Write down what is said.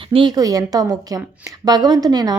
నీకు ఎంతో ముఖ్యం. భగవంతుని.